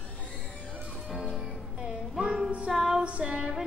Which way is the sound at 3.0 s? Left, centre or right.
Right.